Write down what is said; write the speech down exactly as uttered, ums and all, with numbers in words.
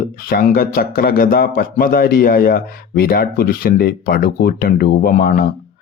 ശംഖചക്രഗദാ പത്മധാരിയായ വിരാട് പുരുഷന്റെ പടുകൂറ്റൻ രൂപമാണ്.